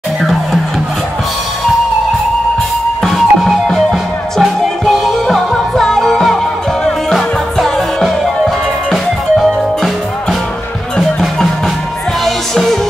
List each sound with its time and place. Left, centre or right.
0.2 s music: centre
3.0 s music: centre
11.0 s music: centre